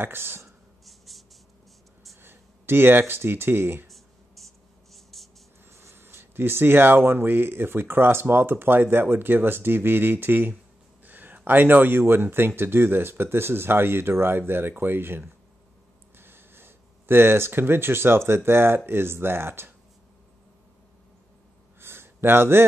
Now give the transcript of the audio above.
X dx dt. Do you see how if we cross multiplied, that would give us dVdt? I know you wouldn't think to do this, but this is how you derive that equation. This, convince yourself that that is that. Now this